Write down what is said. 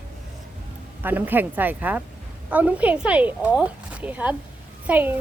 เอาน้ำแข็งใส่ครับ เอาน้ำแข็งใส่ อ๋อ โอเคครับ ใส่